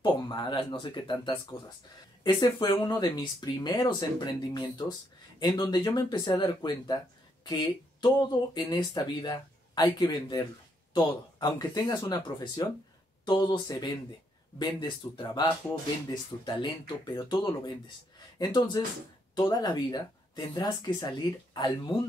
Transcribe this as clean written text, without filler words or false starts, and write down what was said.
Pomadas, no sé qué tantas cosas. Ese fue uno de mis primeros emprendimientos en donde yo me empecé a dar cuenta que todo en esta vida hay que venderlo. Todo. Aunque tengas una profesión, todo se vende. Vendes tu trabajo, vendes tu talento, pero todo lo vendes. Entonces, toda la vida tendrás que salir al mundo.